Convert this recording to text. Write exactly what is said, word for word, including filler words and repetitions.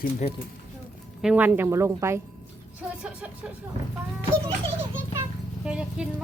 ทิมเพชร แมงวันจังบ่ลงไป เชื่อเชื่อเชื่อเชื่อเชื่อป้า เจ้าจะกิน